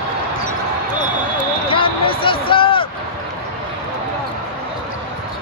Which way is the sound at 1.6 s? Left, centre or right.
Centre.